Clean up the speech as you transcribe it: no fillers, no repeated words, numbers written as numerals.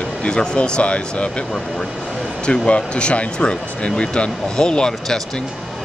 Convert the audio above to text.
These are full-size BittWare board to shine through. And we've done a whole lot of testing.